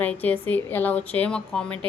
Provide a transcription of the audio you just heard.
Try చేసి ఎలా వచ్చాయో మాకు కామెంట్.